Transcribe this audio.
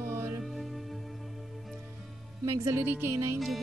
और maxillary canine जो है।